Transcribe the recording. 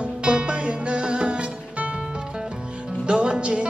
Papa yenga. Donji.